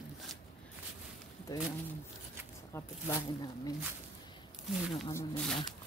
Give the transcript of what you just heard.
Ito yung sa kapitbahay namin. Yun yung ano nila.